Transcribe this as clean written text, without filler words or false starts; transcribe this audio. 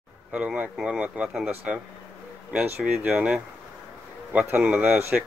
Salowmaleýkim hormatly watandaşlar. Men şu wideony watanymyza şek.